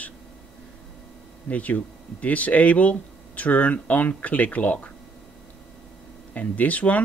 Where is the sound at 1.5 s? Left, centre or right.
Left.